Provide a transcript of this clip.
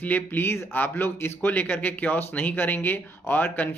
इसलिए प्लीज़ आप लोग इसको लेकर के क्योस नहीं करेंगे और।